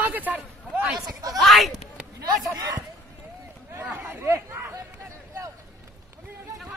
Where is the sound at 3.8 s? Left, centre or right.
Right.